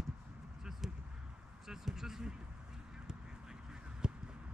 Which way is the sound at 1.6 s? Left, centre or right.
Centre.